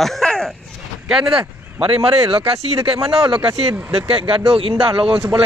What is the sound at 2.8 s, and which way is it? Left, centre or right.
Speech, right.